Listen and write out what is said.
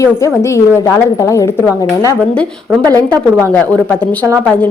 வீடியோக்கே வந்து $20 கிட்டலாம் எடுத்துருவாங்க. ஏன்னா வந்து ரொம்ப லென்த்தாக போடுவாங்க. ஒரு 10 நிமிஷம்லாம் 15.